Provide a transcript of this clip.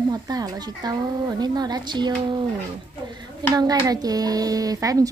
Mò ta là chị tao nên nó đã chiều thế nó ngay là chị phải mình.